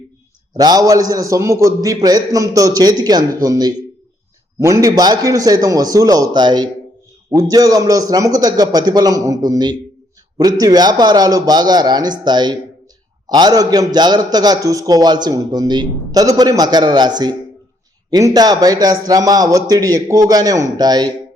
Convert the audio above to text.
రావాల్సిన సొమ్ము కొద్దీ ప్రయత్నంతో చేతికి అందుతుంది. మొండి బాకీలు సైతం వసూలు అవుతాయి. ఉద్యోగంలో శ్రమకు తగ్గ ప్రతిఫలం ఉంటుంది. వృత్తి వ్యాపారాలు బాగా రాణిస్తాయి. ఆరోగ్యం జాగ్రత్తగా చూసుకోవాల్సి ఉంటుంది. తదుపరి మకర రాశి. ఇంటా బయట శ్రమ, ఒత్తిడి ఎక్కువగానే ఉంటాయి.